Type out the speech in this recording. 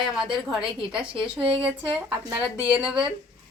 আমাদের ঘরে ঘিটা শেষ হয়ে গেছে, আপনারা দিয়ে নেবেন।